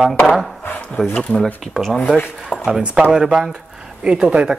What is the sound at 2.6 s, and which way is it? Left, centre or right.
Speech, centre.